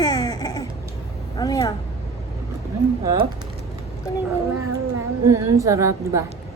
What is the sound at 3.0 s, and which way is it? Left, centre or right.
Speech, centre.